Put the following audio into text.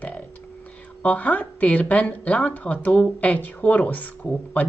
A háttérben látható egy horoszkóp a.